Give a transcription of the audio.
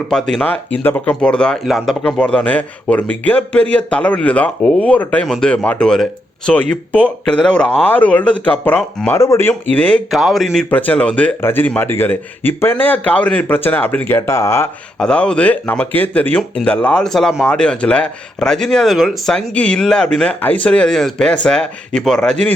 பார்த்தீங்கன்னா இந்த பக்கம் போகிறதா இல்லை அந்த பக்கம் போகிறதான்னு ஒரு மிகப்பெரிய தலைவலியில் தான் ஒவ்வொரு டைம் வந்து மாட்டுவார். ஸோ இப்போது கிட்டத்தட்ட ஒரு 6 வருடத்துக்கு அப்புறம் மறுபடியும் இதே காவிரி நீர் பிரச்சனையில் வந்து ரஜினி மாட்டிருக்காரு. இப்போ என்னையா காவிரி நீர் பிரச்சனை அப்படின்னு கேட்டால், அதாவது நமக்கே தெரியும், இந்த லால் சலாம் ஆடியோ ரஜினி அவர்கள் சங்கி இல்லை அப்படின்னு ஐஸ்வர்யா பேச, இப்போ ரஜினி.